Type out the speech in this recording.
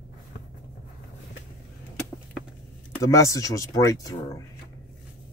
The message was breakthrough.